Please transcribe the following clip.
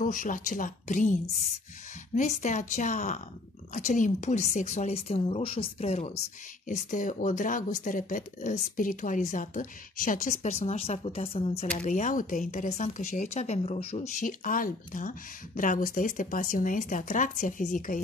Roșul acela prins. Nu este acel impuls sexual, este un roșu spre roz. Este o dragoste, repet, spiritualizată și acest personaj s-ar putea să nu înțeleagă. Ia uite, interesant că și aici avem roșu și alb, da? Dragostea este, pasiunea este, atracția fizică.